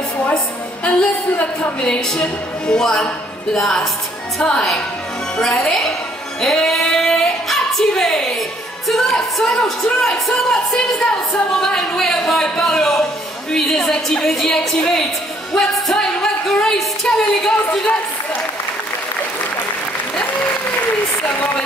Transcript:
Force, and let's do that combination one last time. Ready? Et activate! To the left, to the gauche, to the right, to the left, same down, samba and way up by par le haut. Puis désactiver, deactivate. What style, what grace, quelle élégance du geste! Hey, ça va.